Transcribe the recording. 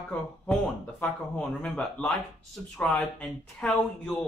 Whakahorn, the Whakahorn. Remember, like, subscribe, and tell your